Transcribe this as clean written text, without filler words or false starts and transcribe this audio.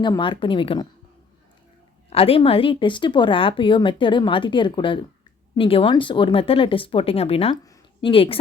Mark பண்ணி வைக்கணும். அதே மாதிரி டெஸ்ட்டு போடுற ஆப்பையோ மெத்தடையோ மாற்றிட்டே இருக்கக்கூடாது. நீங்கள் ஒன்ஸ் ஒரு மெத்தடில் டெஸ்ட் போட்டிங்க அப்படின்னா நீங்கள் எக்ஸாம்.